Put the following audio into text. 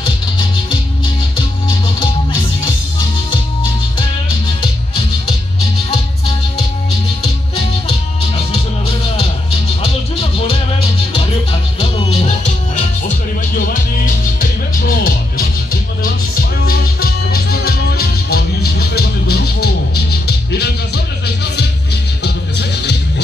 Así se la rueda a los Juniors Forever, Mario Altado, para Oscar Iván Giovanni, Heriberto, te vas encima, te vas, te vas con el hoy, por ir siempre con el Corujo. Inalcanzables del Cable, Ocotepec.